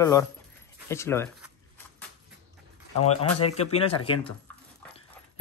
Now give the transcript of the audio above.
Olor. Échalo a ver. Vamos a ver qué opina el sargento.